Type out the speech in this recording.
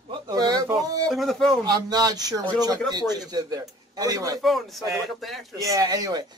Look for the phone. I'm not sure what Chuck just did there. Anyway, the phone so I can look up the actress. Yeah, anyway.